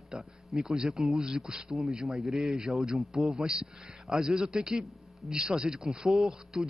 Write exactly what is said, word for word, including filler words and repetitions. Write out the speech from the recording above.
Me condizer com usos e costumes de uma igreja ou de um povo, mas às vezes eu tenho que desfazer de conforto.